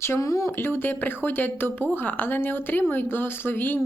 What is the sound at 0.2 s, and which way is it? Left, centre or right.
Speech, left.